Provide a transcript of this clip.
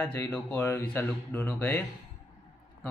जयलोक और विशाललोक दोनों गए।